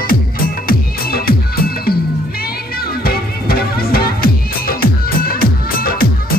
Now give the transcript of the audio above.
(no speech)